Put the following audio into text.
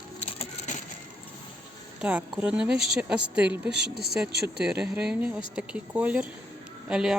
Так, кореневище астильби 64 гривні. Ось такий колір.